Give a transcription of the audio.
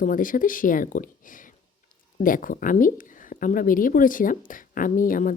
তোমাদের সাথে শেয়ার করি। দেখো, আমরা বেরিয়ে পড়েছিলাম, আমি আমার।